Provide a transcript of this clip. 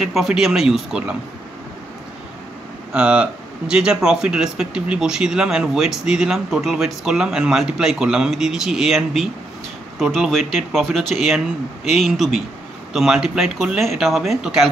প্রফিটই আমরা ইউজ করলাম, যে যা প্রফিট রেসপেক্টিভলি বসিয়ে দিলাম অ্যান্ড ওয়েটস দিয়ে দিলাম, টোটাল ওয়েটস করলাম অ্যান্ড মাল্টিপ্লাই করলাম। আমি দিয়ে দিচ্ছি A and B, total weighted profit হচ্ছে A and A into B, তো মাল্টিপ্লাইড করলে এটা হবে। তো।